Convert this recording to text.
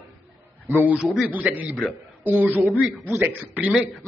Mais aujourd'hui, vous êtes libre. Aujourd'hui, vous exprimez.